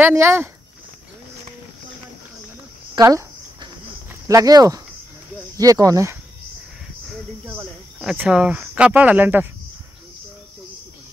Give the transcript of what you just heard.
नहीं आए कल लगे हो? ये कौन है? अच्छा, कब पड़ा लेंटर?